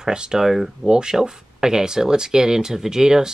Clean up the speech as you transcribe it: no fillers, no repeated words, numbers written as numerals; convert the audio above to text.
Presto wall shelf. Okay, so let's get into Vegeta.